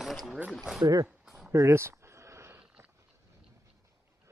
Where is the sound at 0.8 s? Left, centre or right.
Right.